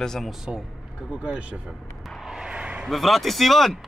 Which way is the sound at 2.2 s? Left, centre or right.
Centre.